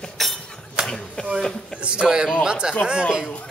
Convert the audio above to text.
Hoi. Is door Mata Hari.